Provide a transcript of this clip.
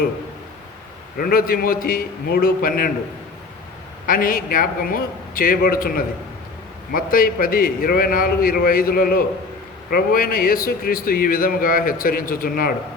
2 Timothy 3:12 అని జ్ఞాపకము చేయబడుచున్నది. మత్తయి 10:24-25లలో ప్రభువైన యేసుక్రీస్తు ఈ విధముగా హెచ్చరించుచున్నాడు.